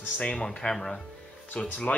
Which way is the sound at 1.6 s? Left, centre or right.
Left.